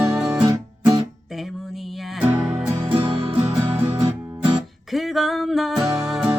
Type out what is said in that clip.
때문이야. 그건 너.